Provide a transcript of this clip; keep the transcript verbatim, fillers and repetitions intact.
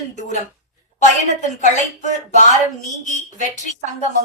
தூரம். பயணத்தின் களைப்பு பாரம் நீங்கி வெற்றி சங்கமம்.